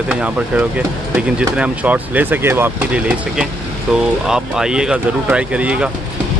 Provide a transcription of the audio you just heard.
यहाँ पर खड़े होके, लेकिन जितने हम शॉर्ट्स ले सके वो आपके लिए ले सकें। तो आप आइएगा, ज़रूर ट्राई करिएगा।